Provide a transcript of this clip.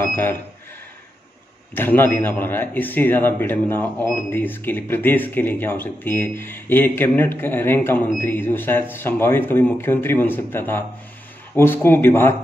आकर धरना देना पड़ रहा है। इससे ज़्यादा विडंबना और देश के लिए, प्रदेश के लिए क्या हो सकती है। एक कैबिनेट रैंक का मंत्री जो शायद संभावित कभी मुख्यमंत्री बन सकता था, उसको विभाग।